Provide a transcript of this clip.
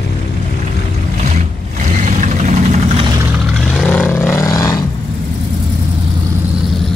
(no speech)